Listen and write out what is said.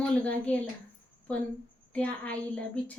मुलगा गेला, पण त्या आईला.